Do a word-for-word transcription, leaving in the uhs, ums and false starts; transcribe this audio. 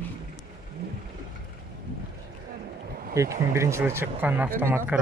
Эки миң биринчи жылы чыккан, автомат.